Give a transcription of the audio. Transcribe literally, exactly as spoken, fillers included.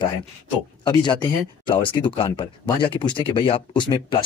है। तो अभी जाते हैं फ्लावर्स की दुकान पर, वहां जाके पूछते हैं कि भाई आप उसमें प्लास्टिक।